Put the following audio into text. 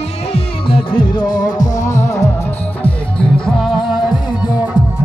नजरों का एक बार जो।